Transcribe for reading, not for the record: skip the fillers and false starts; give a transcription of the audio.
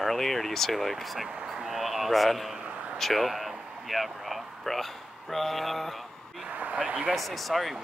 Gnarly, or do you say like It's like cool, awesome, rad, chill? Rad. Yeah, bro. Bruh. Bruh. Yeah, bro. How do you guys say sorry?